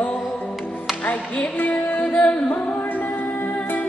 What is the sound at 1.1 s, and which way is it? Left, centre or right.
Music, left.